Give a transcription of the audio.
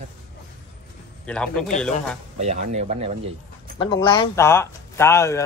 Vậy là không trúng cái gì luôn hả? Bây giờ hỏi nêu bánh này bánh gì? Bánh bông lan. Đó, trời.